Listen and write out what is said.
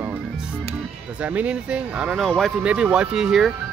Bonus. Does that mean anything? I don't know. Wifey, maybe wifey here.